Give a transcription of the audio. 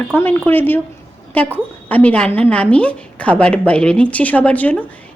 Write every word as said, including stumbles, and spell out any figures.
Comment করে দিও। দেখো, আমি রান্না নামিয়ে খাবার বাইরে নিচ্ছি সবার জন্য।